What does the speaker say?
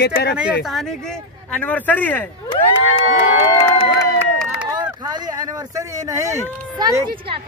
तरफ से। साहनी की एनिवर्सरी है और खाली एनिवर्सरी ही नहीं, सब चीज का।